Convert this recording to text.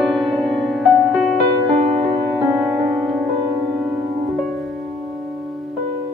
(no speech)